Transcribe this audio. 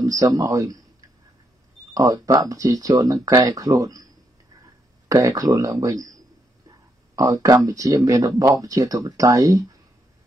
សឹមឲ្យបក្សប្រជាជននឹងកែខ្លួនឡើងវិញ ឲ្យកម្ពុជាមានរបបប្រជាធិបតេយ្យ។